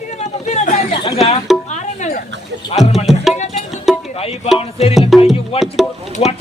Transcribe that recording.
எங்க? அரண்மனை. கை பாவனை சரியில்லை, கையை உடச்சு.